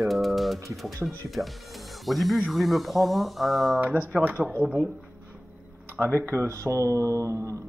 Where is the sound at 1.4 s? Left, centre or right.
Right.